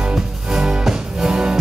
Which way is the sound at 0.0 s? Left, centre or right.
Right.